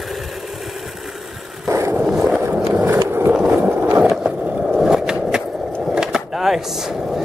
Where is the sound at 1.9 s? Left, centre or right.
Centre.